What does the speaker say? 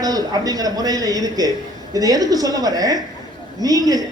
அப்படிங்கிற முறையில இருக்கு. இது எதுக்கு சொல்ல வரேன், நீங்க.